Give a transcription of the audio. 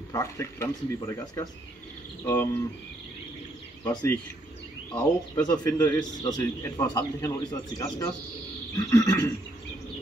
Braktec-Bremsen wie bei der GasGas. Was ich auch besser finde, ist, dass sie etwas handlicher noch ist als die GasGas.